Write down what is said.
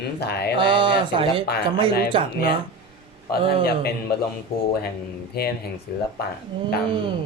สายอะไรเนี่ย สาย ศิลปะ จะไม่รู้จัก อะไรพวกเนี้ย เนาะ เพราะท่านจะเป็นบรมครูแห่งเทพแห่งศิลปะกรรม